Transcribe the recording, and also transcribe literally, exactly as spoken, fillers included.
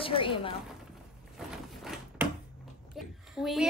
Her email. We